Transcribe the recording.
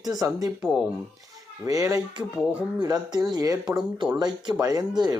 சந்திப்போம். வேலைக்கு போகும் இடத்தில் ஏற்படும் தொல்லைக்கு பயந்து.